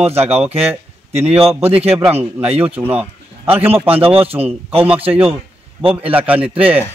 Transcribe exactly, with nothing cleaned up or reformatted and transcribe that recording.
Jaga o khe tiniyo bodi khe brang naiyo chungno ar khe mo pandao chung kaumak yo bo elaka ni tre.